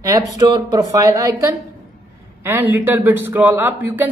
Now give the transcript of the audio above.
App Store profile icon and little bit scroll up. You can